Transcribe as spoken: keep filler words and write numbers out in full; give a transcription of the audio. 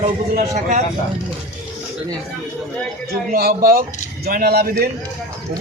উপজেলা শাখার যুগ্ম আহ্বায়ক জয়নাল আবেদিন।